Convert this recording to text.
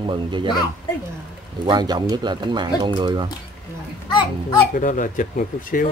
Mừng cho gia đình. Thì quan trọng nhất là tính mạng con người mà. Cái đó là chịch một chút xíu.